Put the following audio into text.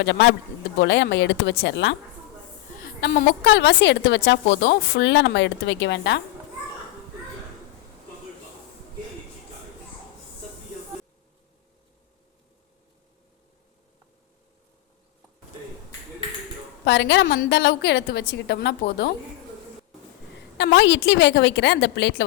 கொஞ்சமாக இது போல் நம்ம எடுத்து வச்சிடலாம். நம்ம முக்கால்வாசி எடுத்து வச்சா போதும், ஃபுல்லாக நம்ம எடுத்து வைக்க வேண்டாம். பாருங்கள், நம்ம அந்த அளவுக்கு எடுத்து வச்சுக்கிட்டோம்னா போதும். நம்ம இட்லி வேக வைக்கிற அந்த பிளேட்டில்.